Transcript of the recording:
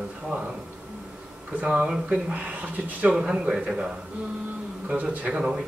상황, 그 상황을 끊임없이 추적을 하는 거예요, 제가. 그래서 제가 너무.